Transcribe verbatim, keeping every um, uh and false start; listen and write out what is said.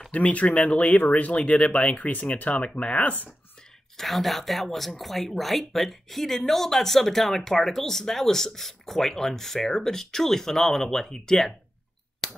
Dmitri Mendeleev originally did it by increasing atomic mass. Found out that wasn't quite right, but he didn't know about subatomic particles, so that was quite unfair, but it's truly phenomenal what he did.